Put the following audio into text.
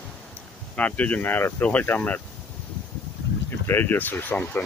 Not digging that. I feel like I'm in Vegas or something.